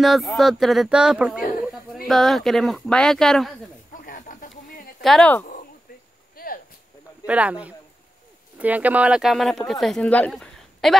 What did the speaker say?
Nosotros, de todos, porque todos queremos. Vaya, Caro. Caro. Espérame. Si ven que muevo la cámara porque estoy haciendo algo. Ahí va.